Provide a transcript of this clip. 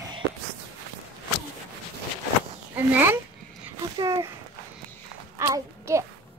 And then after I get